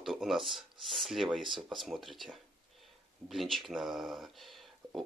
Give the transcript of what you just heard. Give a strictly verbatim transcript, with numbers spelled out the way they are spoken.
У нас слева, если вы посмотрите, блинчик на